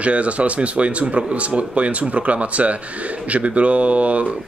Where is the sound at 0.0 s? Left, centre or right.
Right.